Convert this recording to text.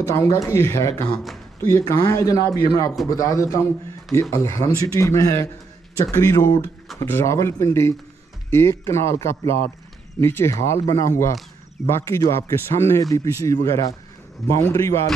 बताऊंगा कि ये है कहाँ। तो ये कहाँ है जनाब, ये मैं आपको बता देता हूँ। ये अलहरम सिटी में है, चक्री रोड, रावलपिंडी, 1 कनाल का प्लाट, नीचे हाल बना हुआ, बाकी जो आपके सामने है DPC वगैरह, बाउंड्री वाल।